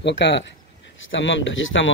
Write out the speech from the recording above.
ఒక స్తంభం, ధ్వజస్తంభం.